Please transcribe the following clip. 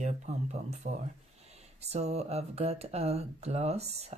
Your PomPom for. So I've got a gloss.